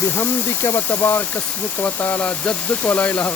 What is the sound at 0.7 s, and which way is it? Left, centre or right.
Speech, left.